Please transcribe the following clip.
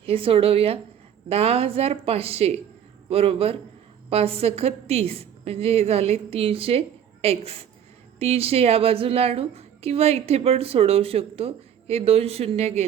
हे सोडवूया. 10,500 बरोबर 5 सख 30, म्हणजे हे झाले 300 एक्स. 300 या बाजूला आणू किंवा इथे पण सोडवू शकतो. हे दोन शून्य गेले.